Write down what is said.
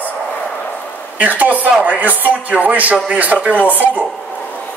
І хто саме із суддів Вищого адміністративного суду?